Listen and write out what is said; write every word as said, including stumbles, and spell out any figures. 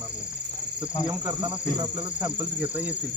नाही. तर P M करताना सुद्धा आपल्याला सॅम्पल्स घेता येतील.